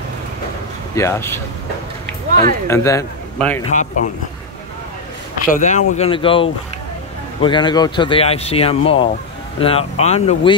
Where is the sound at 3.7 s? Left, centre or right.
Left.